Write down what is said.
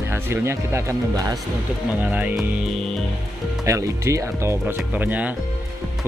Hasilnya kita akan membahas untuk mengenai LED atau proyektornya.